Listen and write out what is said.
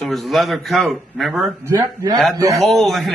So his leather coat, remember? Yep. Had the hole in